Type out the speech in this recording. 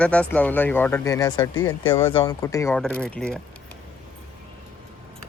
तास लावला ही ऑर्डर देण्यासाठी आणि तेव्हा जाऊन कुठे ही ऑर्डर भेटली आहे.